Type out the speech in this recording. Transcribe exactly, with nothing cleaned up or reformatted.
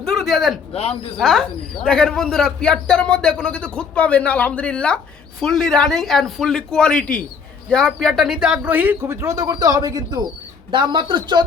দূর দিয়ে দেন। দাম দিছেন, হ্যাঁ, দিছেন। দেখেন বন্ধুরা, পিয়ারটার মধ্যে কোনো কিছু খুঁত পাবেন না, আলহামদুলিল্লাহ। Fully running and fully quality. যারা পিয়ারটা নিতে আগ্রহী, খুবই দ্রুত করতে হবে কিন্তু। দাম মাত্র।